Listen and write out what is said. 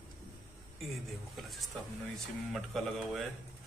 ये देखो कलश स्थापना, नीचे मटका लगा हुआ है।